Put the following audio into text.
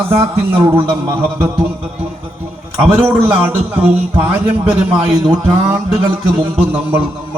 സാദാത്യങ്ങളോടുള്ള മഹബത്തും അവരോടുള്ള അടുപ്പവും പാരമ്പര്യമായി നൂറ്റാണ്ടുകൾക്ക് മുമ്പ് നമ്മൾ